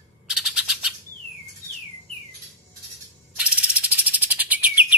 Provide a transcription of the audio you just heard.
(no speech)